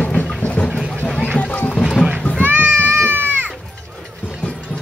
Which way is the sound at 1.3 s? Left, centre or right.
Left.